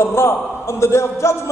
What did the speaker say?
On the Day of Judgment.